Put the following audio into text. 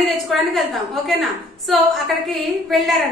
తెచ్చుకోవడానికి వెళ్తాం, ఓకేనా? సో అక్కడికి వెళ్ళారు.